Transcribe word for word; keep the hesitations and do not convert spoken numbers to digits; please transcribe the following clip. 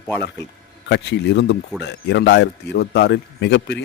வேட்பாளர்கள் கட்சியில் இருந்தும் கூட இரண்டாயிரத்தி இருபத்தாறில் மிகப்பெரிய.